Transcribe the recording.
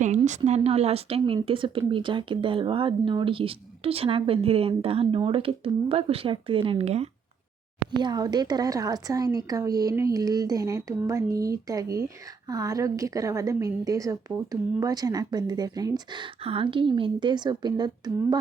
Friends, ನಾನು last time ಮೆಂತ್ಯ ಸೊಪ್ಪಿನ ಬೀಜ ಹಾಕಿದ್ದೆ ಅಲ್ವಾ, ಅದು ನೋಡಿ ಎಷ್ಟು ಚೆನ್ನಾಗಿ ಬಂದಿದೆ ಅಂತ ನೋಡೋಕ್ಕೆ ತುಂಬ ಖುಷಿ ಆಗ್ತಿದೆ ನನಗೆ. ಯಾವುದೇ ಥರ ರಾಸಾಯನಿಕ ಏನೂ ಇಲ್ಲದೇ ತುಂಬ ನೀಟಾಗಿ ಆರೋಗ್ಯಕರವಾದ ಮೆಂತ್ಯ ಸೊಪ್ಪು ತುಂಬ ಚೆನ್ನಾಗಿ ಬಂದಿದೆ ಫ್ರೆಂಡ್ಸ್. ಹಾಗೆ ಈ ಮೆಂತ್ಯ ಸೊಪ್ಪಿಂದ ತುಂಬ.